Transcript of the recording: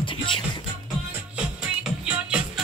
Там чел.